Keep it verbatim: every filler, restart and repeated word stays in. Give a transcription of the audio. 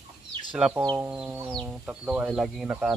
Sila pong tatlo ay laging naka